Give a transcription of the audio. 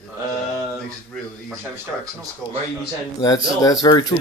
Makes it real easy to crack some skulls. Maar jullie zijn That's very true.